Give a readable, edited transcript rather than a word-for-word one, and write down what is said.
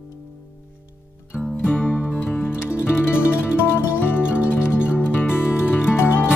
(no speech)